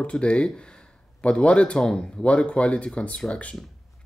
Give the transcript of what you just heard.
Today, but what a tone, what a quality construction.